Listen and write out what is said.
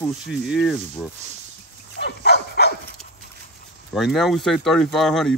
She is, bro. Right now we say 3,500. You